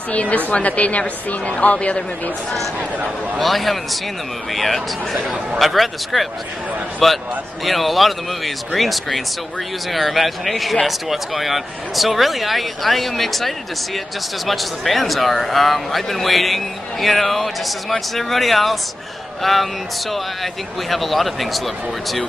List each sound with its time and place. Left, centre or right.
0.1 s a woman's voice: left
3.3 s speech: centre